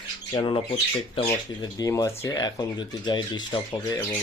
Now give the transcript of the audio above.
কেননা প্রত্যেকটা মসজিদে ডিম আছে, এখন যদি যাই ডিস্টার্ব হবে এবং।